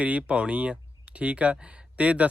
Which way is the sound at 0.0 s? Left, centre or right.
Right.